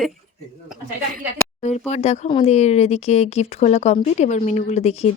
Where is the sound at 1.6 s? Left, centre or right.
Left.